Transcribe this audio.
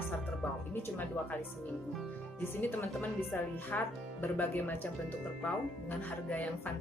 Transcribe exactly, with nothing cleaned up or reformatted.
Pasar kerbau. Ini cuma dua kali seminggu. Di sini teman-teman bisa lihat berbagai macam bentuk kerbau dengan harga yang fantastis.